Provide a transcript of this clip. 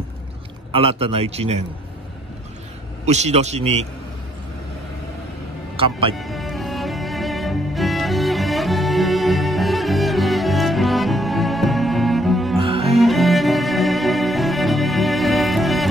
新たな一年、牛年に乾杯。